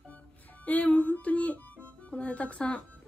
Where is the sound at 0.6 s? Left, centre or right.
Left.